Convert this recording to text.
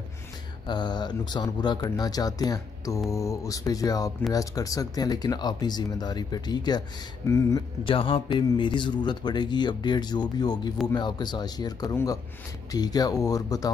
नुकसान पूरा करना चाहते हैं तो उस पर जो है आप इन्वेस्ट कर सकते हैं, लेकिन अपनी ज़िम्मेदारी पे, ठीक है। जहाँ पे मेरी ज़रूरत पड़ेगी, अपडेट जो भी होगी वो मैं आपके साथ शेयर करूँगा, ठीक है। और बता।